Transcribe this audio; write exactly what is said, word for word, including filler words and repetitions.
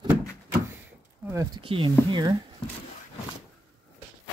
I left the key in here.